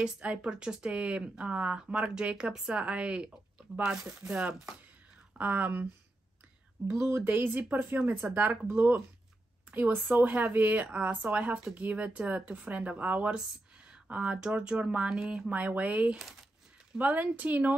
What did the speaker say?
I purchased a Marc Jacobs. I bought the Blue Daisy perfume. It's a dark blue. It was so heavy, so I have to give it to a friend of ours. Giorgio Armani, My Way. Valentino.